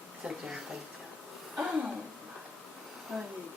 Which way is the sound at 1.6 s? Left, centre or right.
Right.